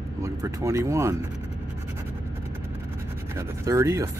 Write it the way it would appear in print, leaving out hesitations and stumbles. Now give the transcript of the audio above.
Looking for 21. Got a 30, a